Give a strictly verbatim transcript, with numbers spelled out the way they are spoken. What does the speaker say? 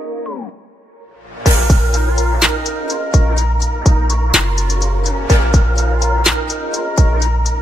(no speech)